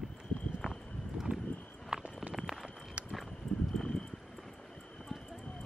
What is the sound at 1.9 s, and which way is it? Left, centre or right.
Walk, right.